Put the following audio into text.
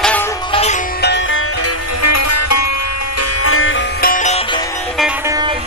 (no speech)